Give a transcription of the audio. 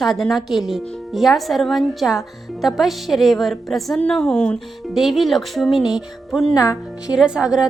साधना केली. या सर्वांच्या तपश्चर्येवर प्रसन्न होऊन देवी लक्ष्मीने पुन्हा क्षीरसागरात.